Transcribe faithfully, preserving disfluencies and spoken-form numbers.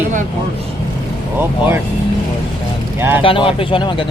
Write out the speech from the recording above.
Naman, Porsche. Oh, Porsche. Porsche yan. Magkano ang Yan, Porsche. presyo naman? Ganun.